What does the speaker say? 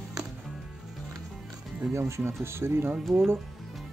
Vediamoci una tesserina al volo.